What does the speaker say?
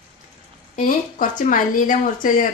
ഇനി കുറച്ച് മല്ലിയില മുറിച്ച്.